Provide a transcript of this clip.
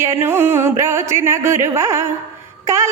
బ్రోచిన గురువా.